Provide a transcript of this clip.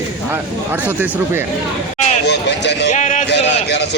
830 रुपये. 95, 11, 1100.